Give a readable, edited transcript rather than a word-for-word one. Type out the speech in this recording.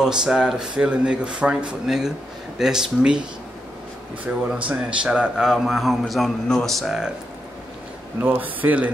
North side of Philly, nigga, Frankford, nigga. That's me. You feel what I'm saying? Shout out to all my homies on the north side. North Philly.